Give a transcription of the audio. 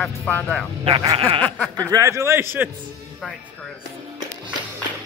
Have to find out. Congratulations. Thanks, Chris.